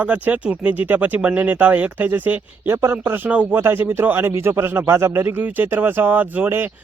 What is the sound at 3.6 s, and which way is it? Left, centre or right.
Speech, right.